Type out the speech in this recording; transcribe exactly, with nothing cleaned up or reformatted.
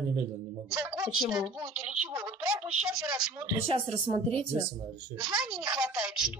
Не видел, не могу. Почему? Закон читать будет или чего? Вот прямо пусть сейчас и рассмотрим. Вы сейчас рассмотрите. Ответственно решили. Знаний не хватает, что